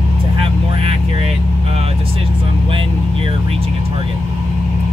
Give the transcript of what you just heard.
To have more accurate decisions on when you're reaching a target.